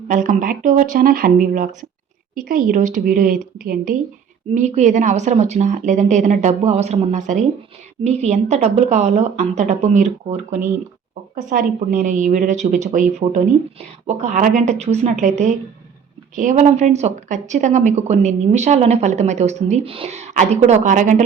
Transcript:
Welcome back to our channel Hanvi vlogs. ఇక ఈరోజు video ఏంటి అంటే, మీకు ఏదైనా అవసరం వచ్చినా లేదంటే ఏదైనా డబ్బు అవసరం ఉన్నా సరే, మీకు ఎంత డబ్బులు కావాలో అంత డబ్బు మీరు కోరుకొని ఒక్కసారి ఇప్పుడు నేను ఈ వీడియోలో చూపించబోయే ఈ ఫోటోని ఒక అరగంట చూసినట్లయితే కేవలం ఫ్రెండ్స్ ఒక ఖచ్చితంగా మీకు కొన్ని నిమిషాల్లోనే ఫలితం అయితే వస్తుంది. అది కూడా ఒక అరగంట.